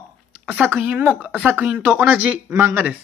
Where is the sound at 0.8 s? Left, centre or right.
Right.